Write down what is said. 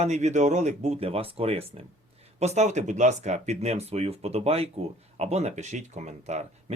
Даний відеоролик був для вас корисним. Поставте, будь ласка, під ним свою вподобайку або напишіть коментар.